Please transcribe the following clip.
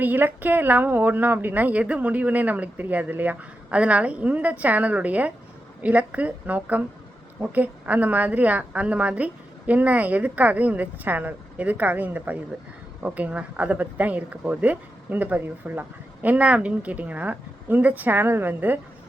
இலக்கே இல்லாமல் ஓடணும் அப்படின்னா எது முடிவுன்னே நம்மளுக்கு தெரியாது இல்லையா? அதனால் இந்த சேனலுடைய இலக்கு, நோக்கம், ஓகே, அந்த மாதிரி என்ன, எதுக்காக இந்த சேனல், எதுக்காக இந்த பதிவு, ஓகேங்களா? அதை பற்றி தான் இருக்க போகுது இந்த பதிவு ஃபுல்லாக. என்ன அப்படின்னு கேட்டிங்கன்னா, இந்த சேனல் வந்து